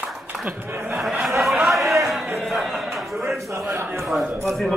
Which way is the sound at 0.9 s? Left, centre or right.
Centre.